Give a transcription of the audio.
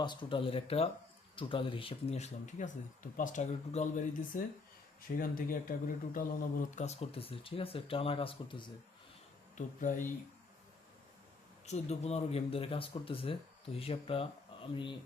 5 টোটালের একটা টোটালের হিসাব নিয়ে আসলাম, ঠিক আছে। তো 5টা করে টোটাল বেরিয়েছে, সেখান থেকে একটা করে টোটাল অনবরত কাজ করতেছে, ঠিক আছে, টানা কাজ করতেছে। তো প্রায় 14-15 গেম ধরে কাজ করতেছে। তো হিসাবটা আমি